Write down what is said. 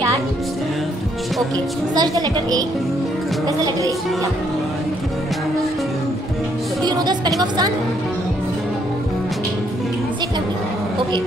Cat. Okay. Search the letter A. Where's the letter A? Yeah. Do you know the spelling of sun? Say it loudly. Okay.